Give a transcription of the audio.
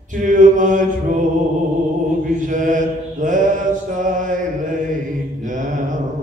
Till my trophies at last I lay down.